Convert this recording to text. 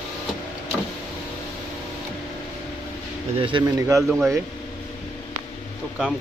तो जैसे मैं निकाल दूंगा ये तो काम।